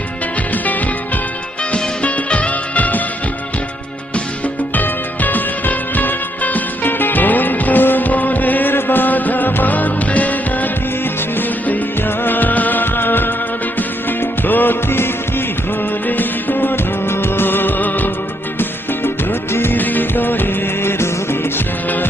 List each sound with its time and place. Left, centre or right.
0.5 s music: left
4.7 s music: left
11.3 s music: left
16.0 s music: left
19.5 s music: left
19.8 s music: left